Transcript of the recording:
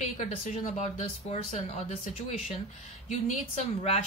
Take a decision about this person or this situation, you need some